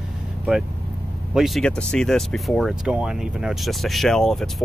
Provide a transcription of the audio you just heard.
But at least you get to see this before it's gone, even though it's just a shell of its